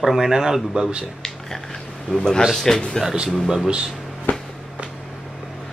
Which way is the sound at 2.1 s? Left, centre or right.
Left.